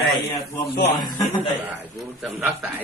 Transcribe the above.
ได้ ท่วม ช่วง ตายกูสำลักตาย